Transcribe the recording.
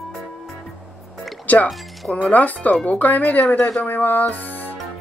じゃあ、このラスト5回目でやめたいと思います。